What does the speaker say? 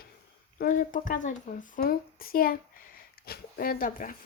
Może pokazać Wam funkcję. Dobra.